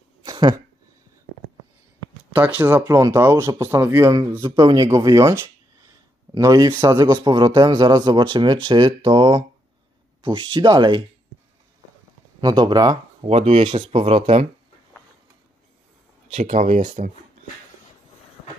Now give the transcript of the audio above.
Tak się zaplątał, że postanowiłem zupełnie go wyjąć. No i wsadzę go z powrotem. Zaraz zobaczymy, czy to puści dalej. No dobra, ładuje się z powrotem. Ciekawy jestem.